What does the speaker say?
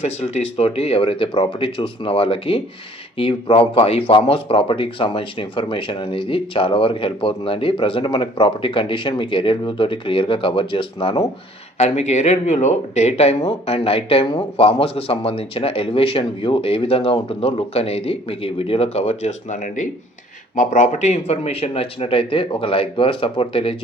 Facilities తోటి ఎవరైతే property చూస్తున్న వాళ్ళకి ఈ ఫామ్ హౌస్ ప్రాపర్టీకి సంబంధించిన ఇన్ఫర్మేషన్ అనేది చాలా వరకు హెల్ప్ అవుతుందండి. ప్రజెంట్ మనకి ప్రాపర్టీ కండిషన్ మీకు ఏరియల్ వ్యూ తోటి క్లియర్గా కవర్ చేస్తున్నాను. అండ్ మీకు ఏరియల్ వ్యూలో day time and night time farm హౌస్కి సంబంధించిన ఎలివేషన్ వ్యూ ఏ విధంగా ఉంటుందో లుక్ అనేది మీకు ఈ వీడియోలో కవర్ చేస్తున్నానండి. మా ప్రాపర్టీ ఇన్ఫర్మేషన్ నచ్చినట్టయితే ఒక లైక్ ద్వారా సపోర్ట్ తెలియజేయండి.